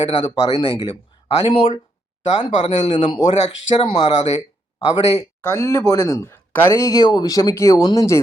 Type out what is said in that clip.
അത് പറയുന്നതെങ്കിലും അനുമോൾ താൻ പറഞ്ഞതിൽ നിന്നും ഒരക്ഷരം മാറാതെ അവിടെ കല്ല് പോലെ നിന്നു. കരയുകയോ വിഷമിക്കുകയോ ഒന്നും ചെയ്തില്ല.